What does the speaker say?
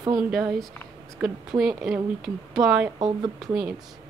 Phone dies. Let's go to plant and then we can buy all the plants.